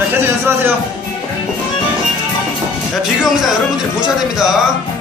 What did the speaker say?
계속 연습하세요. 자, 비교 영상 여러분들이 보셔야 됩니다.